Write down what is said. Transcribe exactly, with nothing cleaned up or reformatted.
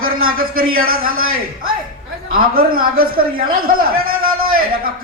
आगर नागजकर येडा झालाय. आगर नागजकर येडा झाला. येडा झालाय. का?